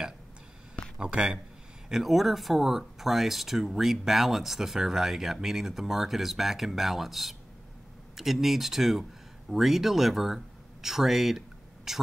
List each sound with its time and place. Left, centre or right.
0.9 s speech: centre
1.9 s speech: centre